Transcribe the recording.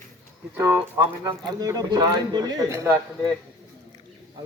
কিছু অমীমাংসিত বিষয়, যে বিষয়গুলো আসলে।